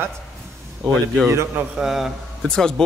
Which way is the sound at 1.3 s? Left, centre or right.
Right.